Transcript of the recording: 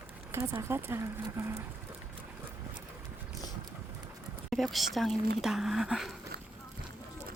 가자 가자. 새벽시장입니다.